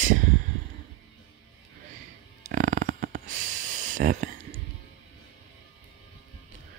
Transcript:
7.